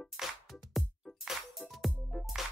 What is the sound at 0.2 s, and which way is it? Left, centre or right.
Music, centre.